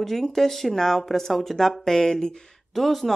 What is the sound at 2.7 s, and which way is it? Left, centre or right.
Speech, centre.